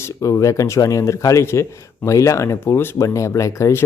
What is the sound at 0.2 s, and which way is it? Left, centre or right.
Speech, left.